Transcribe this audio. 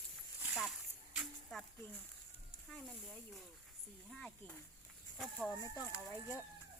ตัดกิ่ง ให้มันเหลืออยู่4-5กิ่ง ก็พอไม่ต้องเอาไว้เยอะ